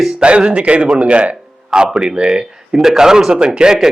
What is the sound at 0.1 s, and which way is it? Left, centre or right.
A man's voice, right.